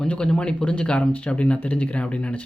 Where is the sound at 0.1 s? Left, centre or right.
Centre.